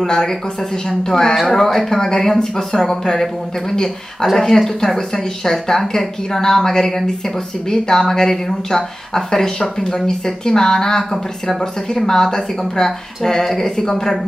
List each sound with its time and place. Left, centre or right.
0.0 s speech: centre
2.0 s a woman's voice: left